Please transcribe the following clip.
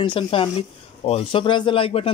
Friends and family. Also press the like button.